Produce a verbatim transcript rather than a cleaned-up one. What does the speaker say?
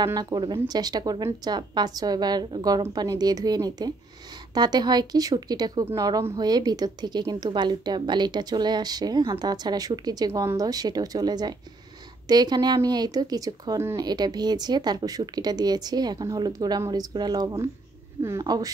রান্না করবেন, চেষ্টা করবেন চা পাঁচ ছয়বার গরম পানি দিয়ে ধুয়ে নিতে। তাতে হয় কি, শুটকিটা খুব নরম হয়ে ভিতর থেকে কিন্তু বালিটা বালিটা চলে আসে। তাছাড়া শুটকির যে গন্ধ সেটাও চলে যায়। তো এখানে আমি এই তো কিছুক্ষণ এটা ভেজে তারপর শুটকিটা দিয়েছি। এখন হলুদ গুঁড়া, মরিচ গুঁড়া, লবণ অবশ্যই।